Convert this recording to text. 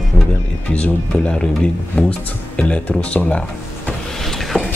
Nouvel épisode de la rubrique Boost Electrosolar.